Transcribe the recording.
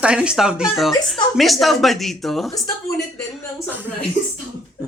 Tayo ng stove dito. May stove May stove ba dito? Tapos napunit din ng sobra yung stove.